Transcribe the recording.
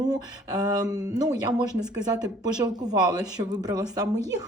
Ну, я, можна сказати, пожалкувала, що вибрала саме їх.